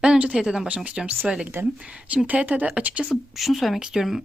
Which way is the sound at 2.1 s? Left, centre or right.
Right.